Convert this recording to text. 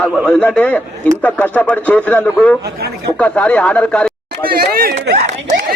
ఎందుకంటే ఇంత కష్టపడి చేసినందుకు ఒక్కసారి హానర్ కార్య.